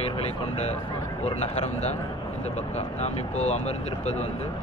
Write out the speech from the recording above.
பெயர்களை கொண்ட ஒரு நகரம்தான் இந்த பக்கா. நாம் இப்போது அமர்ந்திருப்பது வந்து.